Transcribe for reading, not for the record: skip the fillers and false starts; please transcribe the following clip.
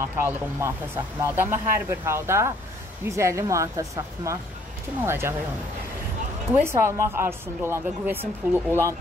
Manata alır, 10 manata satmalıdır. Amma hər bir halda 150 manata satmaq kim alacaq onu? Guess almaq arzusunda olan və Guessin pulu olan.